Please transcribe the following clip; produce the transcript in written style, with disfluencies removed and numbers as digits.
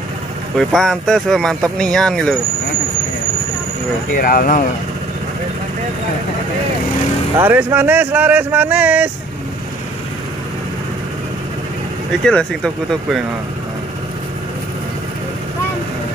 Wih, pantes, wih, mantap nian gitu. Viral no. Laris manis, laris manis. Iki lho sing tuku-tuku nih.